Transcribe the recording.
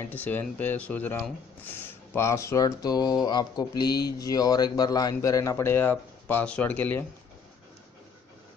97 पे सोच रहा हूँ। पासवर्ड तो आपको प्लीज़ और एक बार लाइन पे रहना पड़ेगा पासवर्ड के लिए।